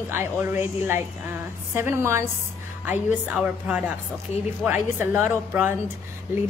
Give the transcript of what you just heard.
I already like 7 months I use our products, okay? Before I use a lot of brand.